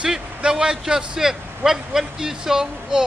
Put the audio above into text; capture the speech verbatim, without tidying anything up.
See, the white just say, when, when Esau, oh,